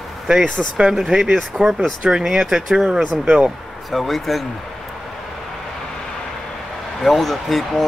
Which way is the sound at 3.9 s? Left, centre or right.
Centre.